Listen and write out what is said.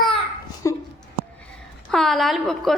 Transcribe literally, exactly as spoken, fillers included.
ఆ లాలీపాప్.